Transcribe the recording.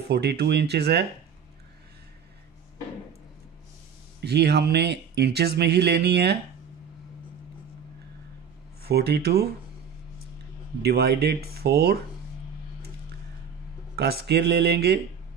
42 inches है, ये हमने इंचेस में ही लेनी है। 42 डिवाइडेड 4 का स्क्वायर ले लेंगे।